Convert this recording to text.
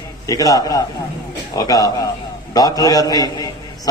ఇక్కడ ఒక డాక్టర్ గారిని.